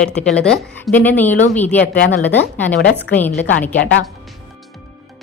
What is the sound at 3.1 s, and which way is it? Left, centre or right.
Speech, centre.